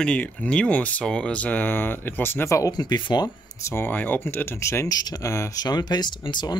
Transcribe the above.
Really new, so it was never opened before. So I opened it and changed thermal paste and so on.